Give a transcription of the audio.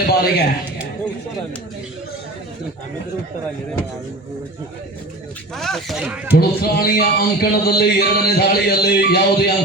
ಬಾರಿಗೆ ತುಳುತ್ರಾಣಿಯ ಅಂಕಣದಲ್ಲಿ ಎರಡನೇ ದಾಳಿಯಲ್ಲಿ ಯಾವುದೇ.